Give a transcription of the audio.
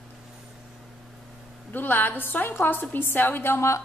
Do lado, só encosta o pincel e dá uma